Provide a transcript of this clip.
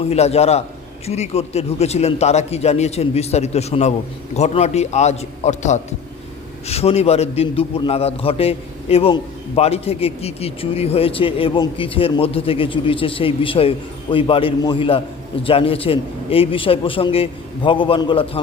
মহিলা যারা চুরি করতে ঢুকেছিলেন তারা কি জানিয়েছেন বিস্তারিত শোনাবো। ঘটনাটি আজ অর্থাৎ শনিবারের দিন দুপুর নাগাদ ঘটে এবং বাড়ি থেকে কি কি চুরি হয়েছে এবং কিসের মধ্যে থেকে চুরি হয়েছে সেই বিষয়ে ওই বাড়ির মহিলা জানিয়েছেন। এই বিষয় প্রসঙ্গে ভগবানগোলা থানা।